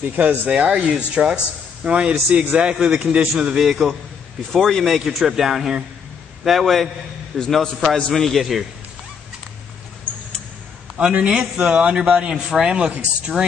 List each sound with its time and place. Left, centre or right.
0.0 s speech: right
0.5 s a man's voice: centre
3.5 s a man's voice: centre
4.5 s a man's voice: centre
4.9 s a man's voice: centre
11.0 s a man's voice: centre